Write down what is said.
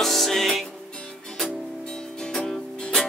Sing.